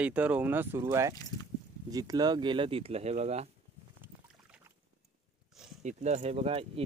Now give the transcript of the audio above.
इथं रोवणं सुरू आहे, जिथलं गेलं तिथलं. हे बघा इथलं, हे बघा.